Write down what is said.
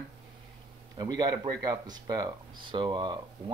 And we got to break out the spell. So